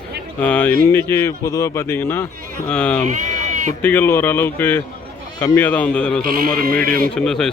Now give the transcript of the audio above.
இன்றைக்கி பொதுவாக பார்த்தீங்கன்னா குட்டிகள் ஓரளவுக்கு கம்மியாக தான் வந்தது. நான் சொன்ன மாதிரி மீடியம் சின்ன சைஸ்.